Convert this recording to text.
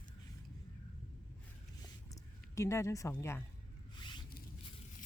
กินได้ทั้งสองอย่าง